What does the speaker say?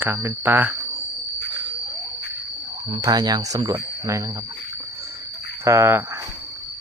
ข้างเป็นป่า ผมพายางสำรวจหน่อยนะครับ ถ้า